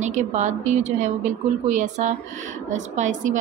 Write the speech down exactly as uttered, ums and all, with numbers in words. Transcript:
के बाद भी जो है वो बिल्कुल कोई ऐसा स्पाइसी।